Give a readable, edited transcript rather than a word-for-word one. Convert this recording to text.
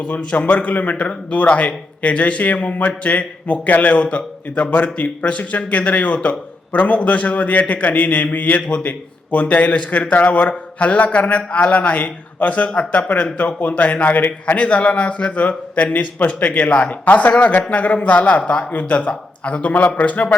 100 kilometre दूर आहे. हे जैश ए मोहम्मदचे मुख्यालय होतं. इथं भरती प्रशिक्षण केंद्रही होतं. प्रमुख दहशतवादी या ठिकाणी नेहमी येत होते. कोणत्याही लष्करी तळावर हल्ला करण्यात आला नाही, असंच आतापर्यंत कोणताही नागरिक हानी झाला नसल्याचं त्यांनी स्पष्ट केलं आहे. हा सगळा घटनाक्रम झाला आता युद्धाचा. आता तुम्हाला प्रश्न